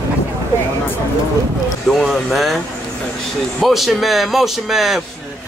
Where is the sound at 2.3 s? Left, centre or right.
Centre.